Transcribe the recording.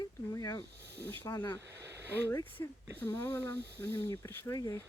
Тому я знайшла на OLX, замовила, вони мені прийшли, я їх